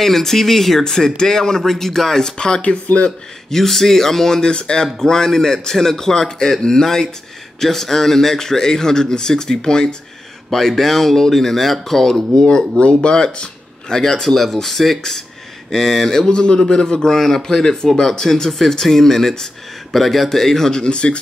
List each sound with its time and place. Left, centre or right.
0.0 s a man's voice: centre
2.6 s speech: left
3.4 s a man's voice: centre
10.5 s a man's voice: centre
16.3 s a man's voice: left